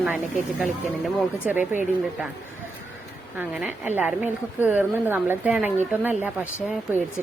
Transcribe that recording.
അണ്ണാനെ കയറ്റി കളിക്കണം. എന്റെ മോൾക്ക് ചെറിയ പേടിയുണ്ട് കേട്ടാ. അങ്ങനെ എല്ലാവരും മേൽക്കൊക്കെ കയറുന്നുണ്ട്. നമ്മളെ ഇണങ്ങിയിട്ടൊന്നല്ല, പക്ഷേ പേടിച്ചിട്ട്.